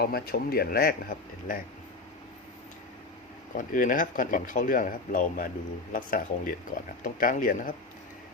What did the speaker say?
เรามาชมเหรียญแรกนะครับเหรียญแรก ก่อนอื่นนะครับ ก่อนเข้าเรื่องนะครับ เรามาดูลักษณะของเหรียญก่อนครับ ตรงกลางเหรียญนะครับ